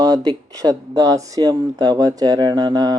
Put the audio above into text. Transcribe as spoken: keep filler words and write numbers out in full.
దిక్షద్దాస్యం తవ చరణనా.